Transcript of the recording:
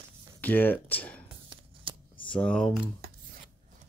Get some.